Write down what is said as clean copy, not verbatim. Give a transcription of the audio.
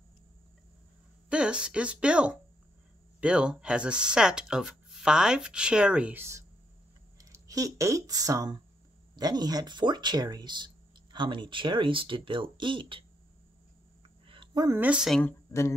This is Bill. Bill has a set of 5 cherries. He ate some. Then he had 4 cherries. How many cherries did Bill eat? We're missing the